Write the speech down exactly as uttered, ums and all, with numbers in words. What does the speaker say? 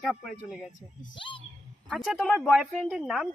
Breakup করে চলে গেছে। আচ্ছা, তোমার বয়ফ্রেন্ডের নাম?